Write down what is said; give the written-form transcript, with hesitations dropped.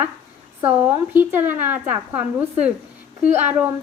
2. พิจารณาจากความรู้สึก คืออารมณ์